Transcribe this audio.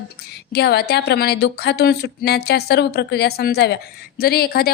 घ्यावा, त्याप्रमाणे दुःखातून सुटण्याच्या सर्व प्रक्रिया समजाव्या. जरी एखाद्या.